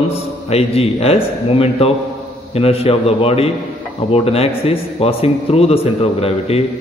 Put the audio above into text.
IG as moment of inertia of the body about an axis passing through the center of gravity.